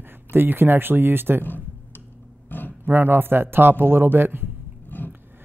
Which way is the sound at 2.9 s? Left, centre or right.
Right.